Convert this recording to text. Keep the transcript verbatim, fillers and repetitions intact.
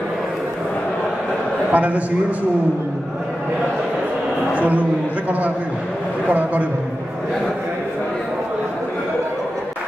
Para recibir su, su recordatorio. Recordatorio. Perdón.